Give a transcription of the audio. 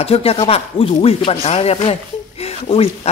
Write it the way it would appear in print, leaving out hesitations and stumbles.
Trước nha các bạn. Ui dồi ui, cái bạn cá đẹp đấy này. Ui.